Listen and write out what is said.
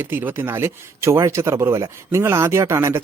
2024 ചൊവ്വാഴ്ചത്തെ rubber വില. നിങ്ങൾ ആദ്യമായിട്ടാണ് എന്റെ